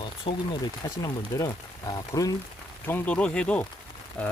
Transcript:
소규모로 이렇게 하시는 분들은 그런 정도로 해도.